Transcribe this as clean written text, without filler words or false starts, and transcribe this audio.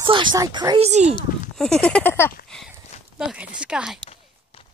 Flashlight crazy! Look at this guy.